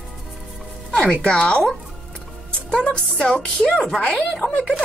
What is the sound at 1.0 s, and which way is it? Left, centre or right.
Speech, centre.